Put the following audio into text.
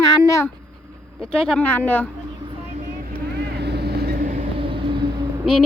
งานเร็ว ไปช่วยทำงานเร็ว